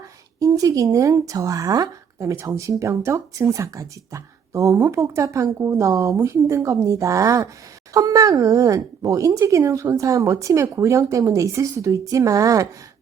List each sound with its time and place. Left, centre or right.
0.3 s speech: right